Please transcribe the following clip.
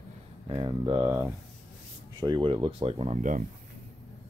And show you what it looks like when I'm done.